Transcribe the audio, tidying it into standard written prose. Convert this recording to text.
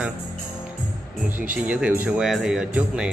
Mình xin giới thiệu sơ qua thì trước này.